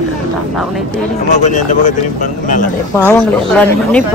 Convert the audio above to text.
அல்லாஹ் உன்னை தேடி அம்மா கொஞ்சம் இந்த பக்கம் திரும்பி பாருங்க. மேலே என்னுடைய பாவங்களை எல்லாம் நீ மன்னிப்பாய்.